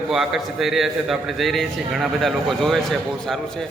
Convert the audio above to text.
બહુ આકર્ષિત થઈ રહ્યા છે, તો આપણે જઈ રહીએ છીએ. ઘણા બધા લોકો જોવે છે, બહુ સારું છે.